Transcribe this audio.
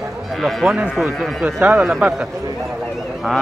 Los pone en su estado las vacas. Ah.